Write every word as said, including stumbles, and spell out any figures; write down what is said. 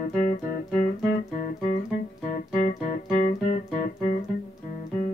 (no speech)